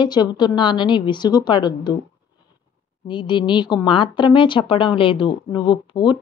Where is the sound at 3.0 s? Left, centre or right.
Centre.